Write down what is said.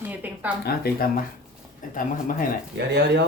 นี่เต็งต่ำ อ่ะ เต็งต่ำมา เต็งต่ำมาให้หน่อย เดี๋ยว เดี๋ยว เดี๋ยว